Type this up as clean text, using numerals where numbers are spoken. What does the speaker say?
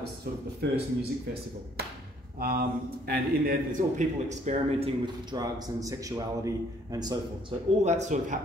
Was sort of the first music festival. And in there, there's all people experimenting with drugs and sexuality and so forth. So all that sort of happened.